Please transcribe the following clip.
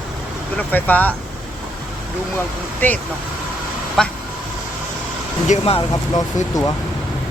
ขึ้นรถไฟฟ้า ดูเมืองกรุงเทพเนาะ ไป เยอะมากเลยครับรอซื้อตั๋ว